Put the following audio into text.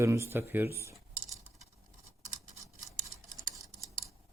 Takıyoruz.